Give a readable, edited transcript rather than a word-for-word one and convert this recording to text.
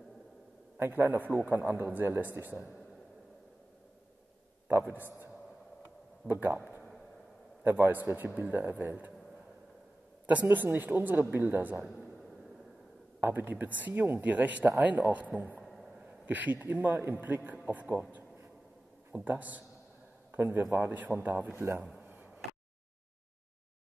Ein kleiner Floh kann anderen sehr lästig sein. David ist begabt. Er weiß, welche Bilder er wählt. Das müssen nicht unsere Bilder sein. Aber die Beziehung, die rechte Einordnung geschieht immer im Blick auf Gott. Und das können wir wahrlich von David lernen.